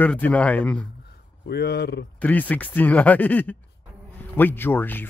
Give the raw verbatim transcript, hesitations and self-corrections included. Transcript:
thirty-nine. We are three sixty-nine. Wait, Georgie.